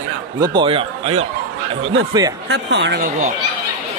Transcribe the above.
你给我抱一下。哎呦，哎呦，能肥，还胖这个狗。